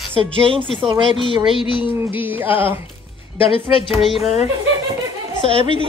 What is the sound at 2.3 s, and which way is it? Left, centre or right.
Speech, centre.